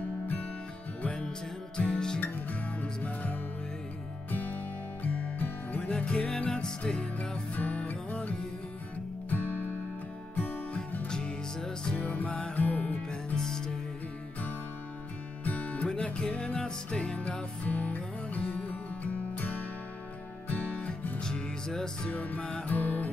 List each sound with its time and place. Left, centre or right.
1.0 s music: centre
2.8 s music: left
5.9 s music: left
7.0 s music: left
11.1 s music: centre
12.0 s music: left
12.5 s music: left
13.1 s music: centre
15.4 s music: left
20.4 s music: left
21.2 s music: centre
22.1 s music: left
22.7 s music: left